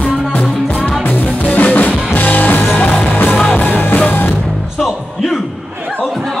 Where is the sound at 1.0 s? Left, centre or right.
Left.